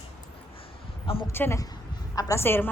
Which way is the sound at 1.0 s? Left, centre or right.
Centre.